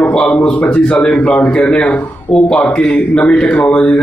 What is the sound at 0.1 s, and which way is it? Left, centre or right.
A man's voice, left.